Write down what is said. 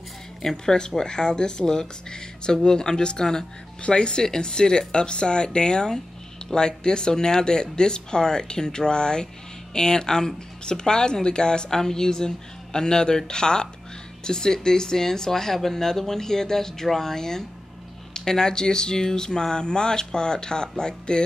Impressed with how this looks. So I'm just gonna place it and sit it upside down like this. So now that this part can dry, and I'm surprisingly, guys, I'm using another top to sit this in. So I have another one here that's drying, and I just use my Mod Podge top like this.